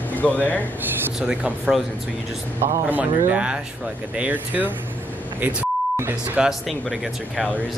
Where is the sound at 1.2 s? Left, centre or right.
Centre.